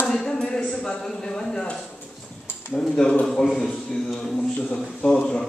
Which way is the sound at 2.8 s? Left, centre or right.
Centre.